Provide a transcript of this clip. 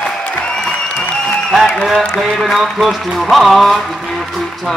Pack it up, baby, don't push too hard. Your nails too tough.